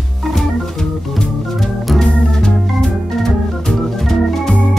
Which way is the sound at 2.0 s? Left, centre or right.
Left.